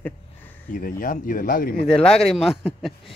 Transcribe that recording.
Y de lágrimas. Y de lágrimas.